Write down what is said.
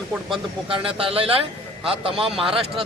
बंद पुकारण्यात आलेला आहे. हा तमाम महाराष्ट्रात.